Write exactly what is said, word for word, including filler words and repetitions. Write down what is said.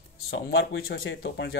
સોમવાર પૂછ્યો છે તો પણ.